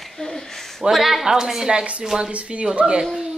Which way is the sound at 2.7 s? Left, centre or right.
Right.